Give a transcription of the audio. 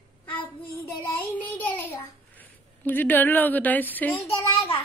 आप नहीं डराई, नहीं डरेगा। मुझे डर लग रहा है इससे। नहीं डराएगा।